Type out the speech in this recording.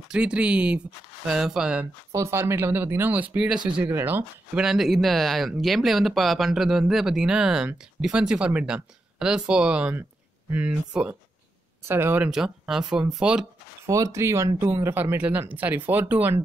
3-3-4 ஃபார்மேட்டில் வந்து பார்த்தீங்கன்னா உங்கள் ஸ்பீடர்ஸ் வச்சிருக்கிற இடம். இப்போ நான் இந்த கேம் பிளே வந்து பண்ணுறது வந்து பார்த்தீங்கன்னா டிஃபென்சிவ் ஃபார்மேட் தான். அதாவது சாரி ஒரு நிமிஷம், 4-3-1-2ங்கிற ஃபார்மேட்டில் தான், சாரி 4-2-1.